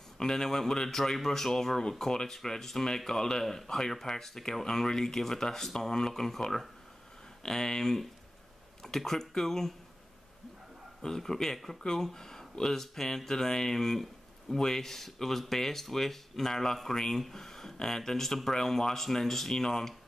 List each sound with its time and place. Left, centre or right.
0.2 s speech: centre
11.0 s speech: centre